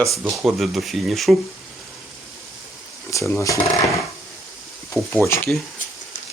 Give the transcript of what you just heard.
Зараз доходить до фінішу. Це наші пупочки.